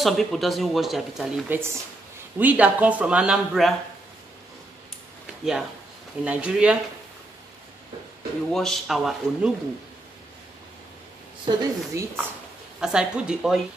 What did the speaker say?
Some people doesn't wash their bitter leaf, but we that come from Anambra, yeah, in Nigeria, we wash our onugbu. So this is it. As I put the oil,